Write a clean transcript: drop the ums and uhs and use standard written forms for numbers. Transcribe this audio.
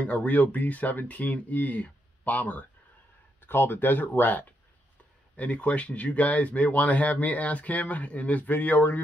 A real B-17E bomber. It's called the Desert Rat. Any questions you guys may want to have me ask him in this video, we're going to be